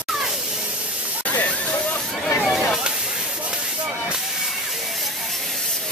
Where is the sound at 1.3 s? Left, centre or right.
Left.